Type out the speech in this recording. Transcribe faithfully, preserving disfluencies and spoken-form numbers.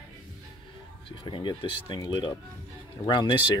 See if I can get this thing lit up. Around this area.